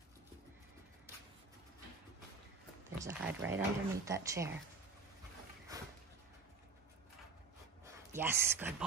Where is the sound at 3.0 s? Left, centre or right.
Centre.